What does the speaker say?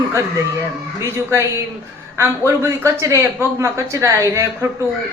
કરી દઈએ એમ. બીજું કઈ આમ ઓલું બધું કચરે, પગમાં કચરાય ને ખોટું.